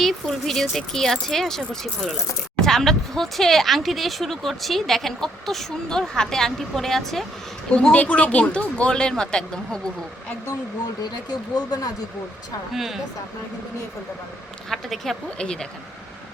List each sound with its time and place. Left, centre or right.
0.0 s speech: centre
2.6 s speech: centre
11.0 s speech: left
12.7 s speech: centre
14.7 s speech: centre